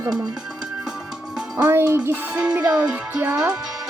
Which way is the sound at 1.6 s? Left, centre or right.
Right.